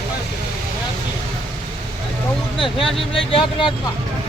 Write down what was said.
14 ને 86 લઈ ગયા.